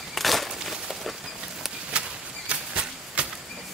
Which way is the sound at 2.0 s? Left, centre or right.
Right.